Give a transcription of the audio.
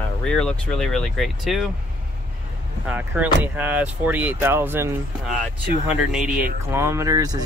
Rear looks really, really great too. Currently has 48,288 kilometers, as